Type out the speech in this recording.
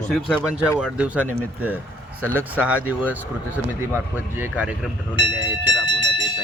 मुश्रीफ साहेबांच्या वाढदिवसानिमित्त सलग 6 दिवस कृती समितीमार्फत जे कार्यक्रम ठरवलेले आहेत ते राबवण्यात येत.